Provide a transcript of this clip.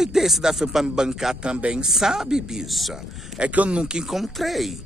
Desse da pra me bancar também, sabe, bicha? É que eu nunca encontrei.